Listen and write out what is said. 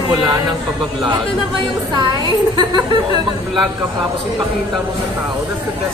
Mula ng pagbablog. Ito na ba yung sign? Oo, mag-vlog ka tapos ipakita mo sa tao. That's the best.